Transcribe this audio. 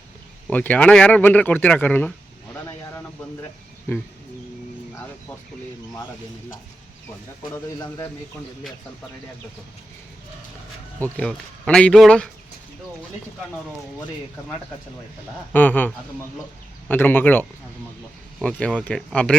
Okay ಅಣ್ಣ, ಯಾರು ಬಂದರೆ ಕೊಡ್ತೀರಾ ಕರುನ? ನೋಡೋಣ, ಯಾರನ್ನ ಬಂದರೆ. ನಾವೇ ಫೋರ್ಸ್ಫುಲಿ ಮಾರೋದೇನಿಲ್ಲ. ಬಂದರೆ ಕೊಡೋದು, ಇಲ್ಲಾಂದರೆ ಮೇಯ್ಕೊಂಡು ಇರಲಿ, ಸ್ವಲ್ಪ ರೆಡಿ ಆಗಬೇಕು. ಓಕೆ ಓಕೆ ಅಣ್ಣ, ಇದು ಅಣ್ಣ? ಇದು ಹುಲಿ ಚಿಕ್ಕಣ್ಣವರು ಓರಿ ಕರ್ನಾಟಕ ಚಲುವ ಐತಲ್ಲ, ಹಾಂ ಹಾಂ ಅದ್ರ ಮಗಳು. ಅದ್ರ ಮಗಳು. ಅದ್ರ ಮಗಳು. ಓಕೆ ಓಕೆ ಆ.